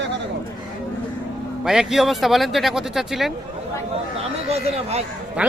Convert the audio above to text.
ভাইয়া কি অবস্থা বলেন তো, এটা কত চাচ্ছিলেন? আমি গজে না ভাই।